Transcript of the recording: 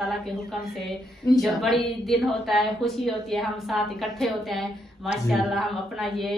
के हुक्म से जब बड़ी दिन होता है, खुशी होती है, हम साथ इकट्ठे होते हैं माशाअल्लाह। हम अपना ये।